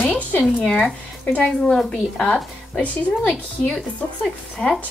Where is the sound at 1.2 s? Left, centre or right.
Left.